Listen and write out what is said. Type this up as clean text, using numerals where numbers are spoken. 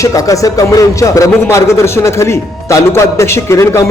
काकासाहेब कांबळे यांच्या प्रमुख मार्गदर्शनाखाली तालुका अध्यक्ष किरण कांबळे.